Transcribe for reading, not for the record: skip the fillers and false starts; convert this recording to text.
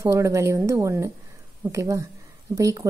4ஓட value வந்து 1. ஓகேவா? அப்போ ஈக்குவல்.